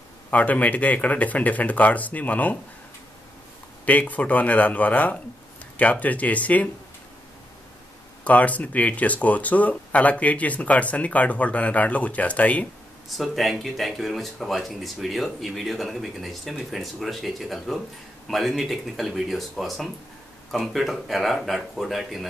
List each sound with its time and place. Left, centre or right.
0.3 s speech: centre
3.8 s speech: centre
8.2 s speech: centre
13.2 s speech: centre